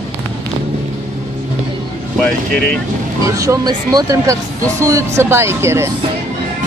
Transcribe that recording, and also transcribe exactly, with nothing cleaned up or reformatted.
Байкеры. Еще мы смотрим, как тусуются байкеры.